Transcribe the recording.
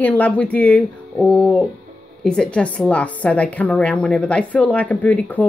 In love with you, or is it just lust? So they come around whenever they feel like a booty call.